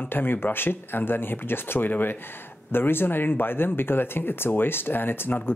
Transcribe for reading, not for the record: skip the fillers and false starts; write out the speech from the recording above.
One time you brush it and then you have to just throw it away. The reason I didn't buy them because I think it's a waste and it's not good.